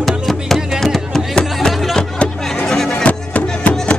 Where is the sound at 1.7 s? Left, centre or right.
Centre.